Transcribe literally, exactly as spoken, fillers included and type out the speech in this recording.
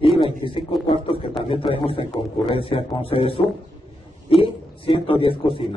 Y veinticinco cuartos que también traemos en concurrencia con SEDESUR y ciento diez cocinas.